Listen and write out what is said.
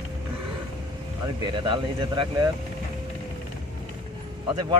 अलिक धेरै त हाल्ने, इज्जत राख्ने। अझै।